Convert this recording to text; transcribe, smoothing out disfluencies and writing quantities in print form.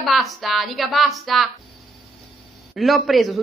Basta, dica basta. L'ho preso su.